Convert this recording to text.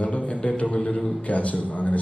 അതാണ് എന്റെ ഏറ്റവും വലിയൊരു ക്യാച്ച്. അങ്ങനെ.